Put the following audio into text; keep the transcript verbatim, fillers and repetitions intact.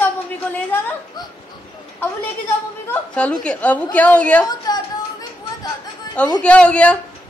Mummy को ले जाना, अब लेके जाओ मम्मी को। चालू के अब क्या हो गया? बहुत ज्यादा हो गया, बहुत ज्यादा। अब क्या हो गया?